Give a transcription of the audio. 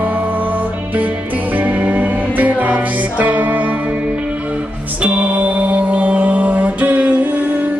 Ditt din del av stan står du.